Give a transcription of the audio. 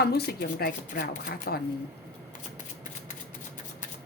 ามรู้สึกอย่างไรกับเราคะตอนนี้?